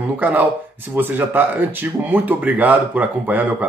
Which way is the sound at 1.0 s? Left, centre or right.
Right.